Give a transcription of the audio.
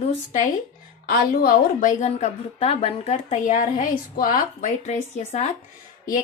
Style आलू और बैगन का भुर्ता बनकर तैयार है। इसको आप वाइट राइस के साथ ये।